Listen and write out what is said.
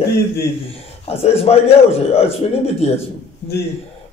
جی، جی، جی۔ ہسے اسماعیلیہ اوشوئے، سنی بیتی اسور۔ جی۔